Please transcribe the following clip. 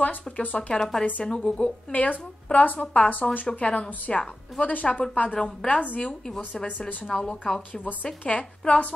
Porque eu só quero aparecer no Google mesmo. Próximo passo, onde que eu quero anunciar? Eu vou deixar por padrão Brasil e você vai selecionar o local que você quer. Próximo